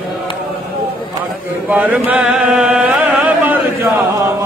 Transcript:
اکبر میں مر جاواں۔